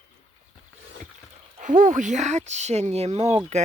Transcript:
Ja cię nie mogę.